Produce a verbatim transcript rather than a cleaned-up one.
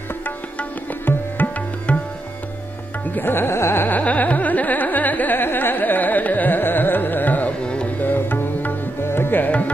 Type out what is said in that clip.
(no speech)